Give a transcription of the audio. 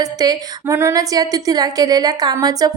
असते. म्हणूनच या तिथीला केलेल्या कामाचं.